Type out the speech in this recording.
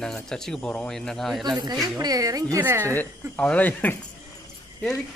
நாங்கள் சர்ச்சுக்கு போகிறோம். என்னன்னா எல்லாருக்கும் தெரியும் ஈஸ்டர். அவ்வளோ எதுக்கு?